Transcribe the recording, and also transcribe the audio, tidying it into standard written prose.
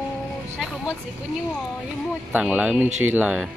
Tặng lỡ mình chỉ là.